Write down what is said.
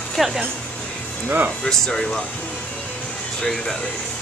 Countdown. No. Wrist is already locked. Straighten it out there.